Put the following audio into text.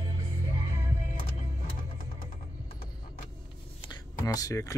У нас є.